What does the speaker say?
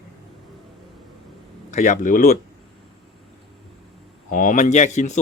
ขยับหรือหลุด อ๋อ มันแยกชิ้นส่